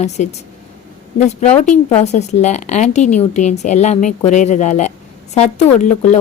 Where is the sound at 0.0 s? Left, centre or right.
Left.